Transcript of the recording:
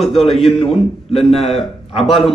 ذولا ينون لأن عبالهم.